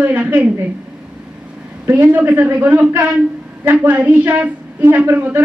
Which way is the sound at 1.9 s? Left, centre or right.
Right.